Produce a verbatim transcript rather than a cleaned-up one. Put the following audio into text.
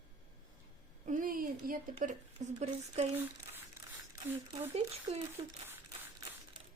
Ну і я тепер збризкаю їх водичкою тут.